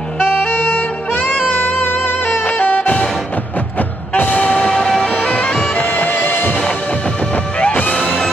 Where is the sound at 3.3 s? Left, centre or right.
Left.